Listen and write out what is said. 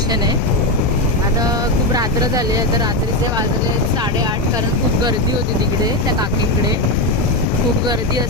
आहे. आता खूप रात्र झाली आहे. आता रात्रीचे वाजले 8:30, कारण खूप गर्दी होती तिकडे. त्या काकींकडे खूप गर्दी.